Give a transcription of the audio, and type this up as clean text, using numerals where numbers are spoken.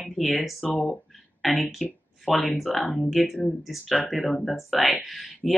Here, so, and it keep falling, so I'm getting distracted on that side.